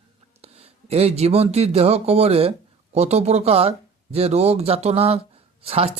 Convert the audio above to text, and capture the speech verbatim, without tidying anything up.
এই জীবন্তীর দেহ কবরে কত প্রকার যে রোগ যাতনা শাস্তি।